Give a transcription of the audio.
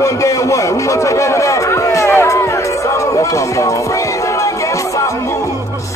One day or what? We gonna take over that? That's what I'm talking about.